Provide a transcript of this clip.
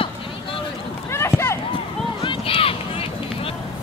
Finish it!